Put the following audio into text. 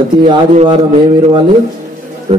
ప్రతి ఆదివారం ఏమి ఇరవాలి?